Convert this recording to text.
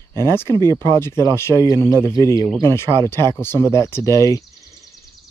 And that's going to be a project that I'll show you in another video. We're going to try to tackle some of that today.